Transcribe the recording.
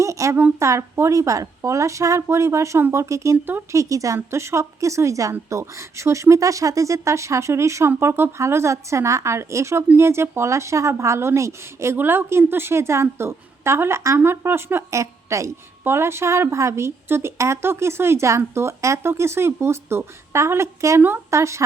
এবং তার পরিবার, পলাশ সাহার পরিবার সম্পর্কে কিন্তু ঠিকই জানতো, সব কিছুই জানতো। সুস্মিতার সাথে যে তার শাশুড়ির সম্পর্ক ভালো যাচ্ছে না আর এসব নিয়ে যে পলাশ সাহা ভালো নেই, এগুলাও কিন্তু সে জানতো। তাহলে আমার প্রশ্ন একটাই, পলাশ সাহার ভাবি যদি এত কিছুই জানতো, এত কিছুই বুঝতো, তাহলে কেন তার